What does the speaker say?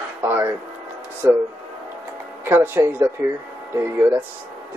Alright, so kind of changed up here. There you go. That's